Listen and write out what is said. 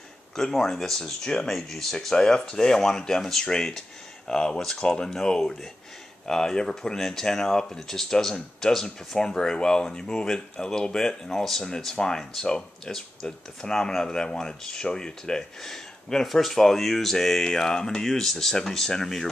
Good morning, this is Jim, AG6IF. Today I want to demonstrate what's called a node. You ever put an antenna up and it just doesn't perform very well, and you move it a little bit and all of a sudden it's fine. So it's the phenomena that I wanted to show you today. I'm going to first of all use I'm going to use the 70 centimeter